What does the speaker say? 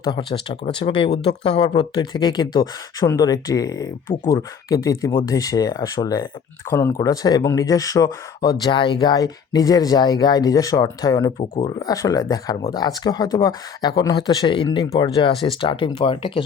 হওয়ার চেষ্টা করেছে এবং এই উদ্যোক্তা হওয়ার প্রত্যয় থেকেই কিন্তু সুন্দর একটি পুকুর কিন্তু ইতিমধ্যেই সে আসলে খনন করেছে এবং নিজস্ব জায়গায়, নিজের জায়গায়, নিজস্ব অর্থায়নে পুকুর আসলে দেখার মতো। আজকে হয়তো বা এখন হয়তো সে এন্ডিং পর্যায়ে আছে, স্টার্টিং পয়েন্টে।